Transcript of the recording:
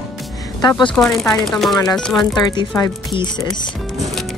Tapos, kuha rin tayo nito, mga loves, 135 pieces.